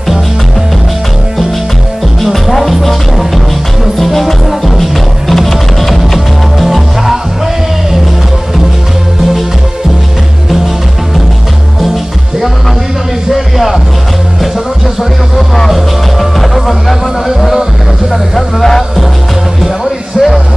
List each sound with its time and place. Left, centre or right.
2.3 s music: centre
13.3 s music: centre
15.7 s music: centre
18.1 s music: centre